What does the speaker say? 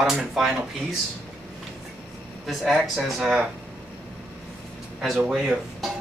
Bottom and final piece. This acts as a way of